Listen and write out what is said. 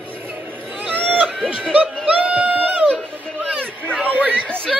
Bro, are you serious?